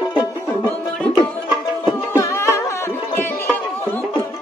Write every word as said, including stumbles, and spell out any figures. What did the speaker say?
ও মোর বন্ধুয়া গেলে।